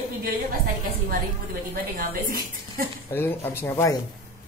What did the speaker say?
Videonya pas tadi kasih 5.000, tiba-tiba dia ngambil segitu. Tadi habis ngapain?